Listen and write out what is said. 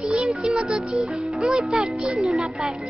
Im si më do ti, moj parti nëna parti.